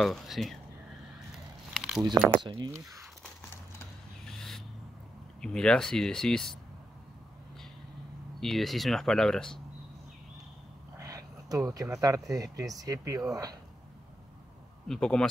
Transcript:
Sí. Un poquito más ahí. Y mirás y decís unas palabras. No tuve que matarte desde el principio. Un poco más.